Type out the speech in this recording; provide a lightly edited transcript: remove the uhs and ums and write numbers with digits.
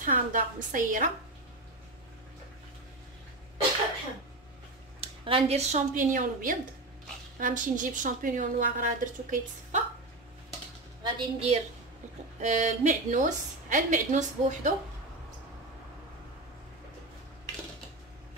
حامضه مصيره. غندير الشامبينيون الأبيض، غنمشي نجيب champignon noir راه درتو كيتصفى. غادي ندير المعدنوس، على المعدنوس بوحدو.